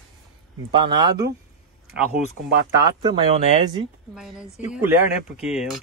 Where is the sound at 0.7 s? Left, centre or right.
Centre.